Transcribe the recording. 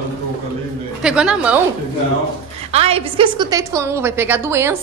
Pegou na mão? Não. Ai, por isso que eu escutei tu falando, vai pegar doença.